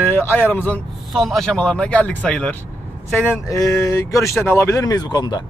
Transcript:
Ayarımızın son aşamalarına geldik sayılır. Senin görüşlerini alabilir miyiz bu konuda?